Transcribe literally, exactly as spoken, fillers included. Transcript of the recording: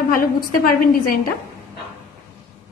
ভালো বুঝতে পারবেন ডিজাইনটা।